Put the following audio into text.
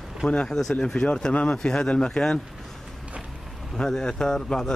هنا حدث الانفجار تماما في هذا المكان، وهذا آثار بعض.